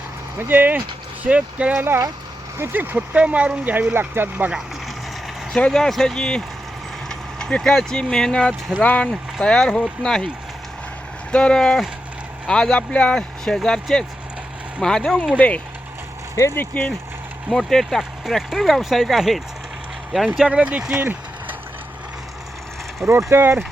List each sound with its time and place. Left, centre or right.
0.3 s speech: right
5.5 s speech: centre
11.3 s speech: centre
15.4 s speech: centre
16.3 s speech: left
16.6 s speech: centre
17.6 s speech: centre
20.5 s speech: centre
21.0 s vehicle: right
23.3 s speech: right